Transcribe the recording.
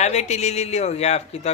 बेटी लीली लीली हो गया आपकी तो।